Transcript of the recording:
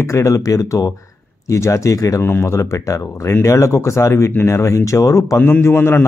క్రీడల పేరుతో ఈ జాతీయ క్రీడలను మొదలుపెట్టారు. 2 ఏళ్లకు ఒకసారి వీటిని నిర్వహించేవారు. 1900.